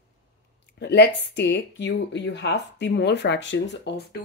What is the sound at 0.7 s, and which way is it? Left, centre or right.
Speech, left.